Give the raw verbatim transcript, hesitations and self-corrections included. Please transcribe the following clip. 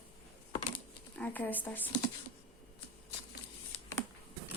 Arkadaşlar.